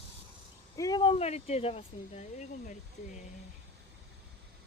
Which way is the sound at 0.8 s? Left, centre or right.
Centre.